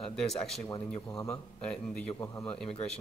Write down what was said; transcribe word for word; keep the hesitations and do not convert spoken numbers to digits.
Uh, there's actually one in Yokohama, uh, in the Yokohama Immigration.